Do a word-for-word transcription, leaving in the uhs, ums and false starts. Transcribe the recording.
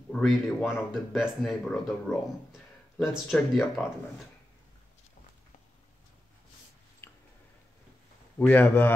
Really one of the best neighborhood of Rome. Let's check the apartment. We have a